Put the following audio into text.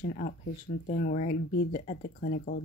Outpatient thing where I'd be at the clinic all